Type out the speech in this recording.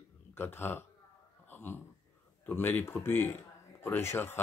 का था। तो मेरी फूफी कुरैशा।